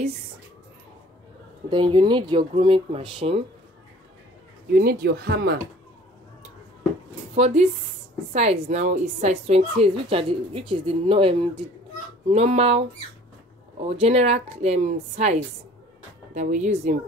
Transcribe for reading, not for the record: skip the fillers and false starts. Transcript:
Then you need your grommet machine. You need your hammer. For this size now is size 28, which is the normal or general size that we use in.